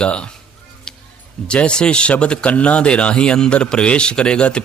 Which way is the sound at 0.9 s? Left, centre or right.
Centre.